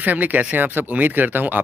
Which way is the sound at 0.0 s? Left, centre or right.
Right.